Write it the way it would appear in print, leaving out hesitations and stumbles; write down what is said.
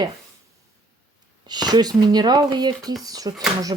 Щось мінерали якісь, що це може?